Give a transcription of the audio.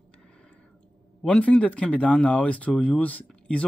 One thing that can be done now is to use